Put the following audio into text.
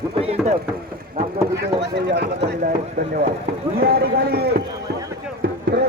हितचिंतक नामदेव गीते यांचंही आगमन झालेलं आहे. धन्यवाद. या ठिकाणी.